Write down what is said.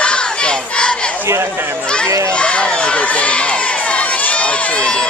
Well, Swackhammer, yeah, only goes in and out. I see it.